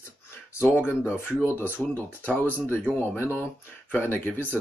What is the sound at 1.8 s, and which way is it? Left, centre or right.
Speech, centre.